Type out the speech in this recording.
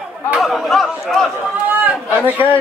And again.